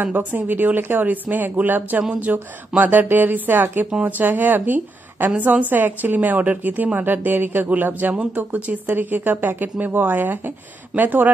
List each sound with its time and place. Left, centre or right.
0.0 s a woman's voice: right
8.8 s a woman's voice: right